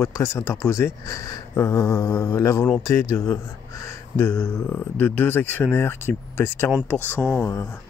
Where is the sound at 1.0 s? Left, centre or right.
Left.